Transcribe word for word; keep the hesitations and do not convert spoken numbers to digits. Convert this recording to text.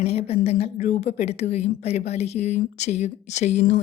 പ്രണയബന്ധങ്ങൾ രൂപപ്പെടുത്തുകയും പരിപാലിക്കുകയും ചെയ്യു ചെയ്യുന്നു.